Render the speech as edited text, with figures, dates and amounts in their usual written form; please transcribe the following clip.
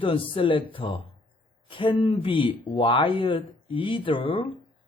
Selector can be wired either.